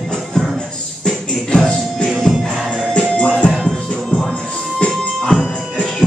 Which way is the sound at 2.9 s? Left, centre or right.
Left.